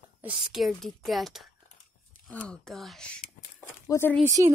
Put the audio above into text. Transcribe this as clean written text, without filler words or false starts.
I scared the cat. Oh gosh. What are you seeing?